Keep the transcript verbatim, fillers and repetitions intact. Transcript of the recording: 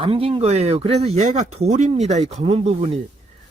남긴 거예요. 그래서 얘가 돌입니다. 이 검은 부분이.